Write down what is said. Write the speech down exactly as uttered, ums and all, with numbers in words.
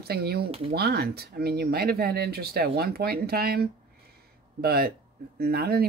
You want. I mean, you might have had interest at one point in time, but not anymore.